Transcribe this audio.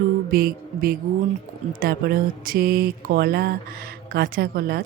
বেগুন, তারপরে হচ্ছে কলা, কাঁচা কলা।